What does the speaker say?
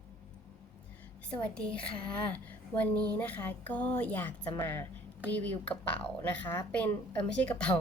สวัสดีค่ะ วันนี้นะคะก็อยากจะมารีวิวกระเป๋านะคะ เป็นไม่ใช่กระเป๋า